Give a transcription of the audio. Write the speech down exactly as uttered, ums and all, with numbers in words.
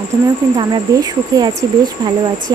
মাধ্যমেও কিন্তু আমরা বেশ সুখে আছি, বেশ ভালো আছি।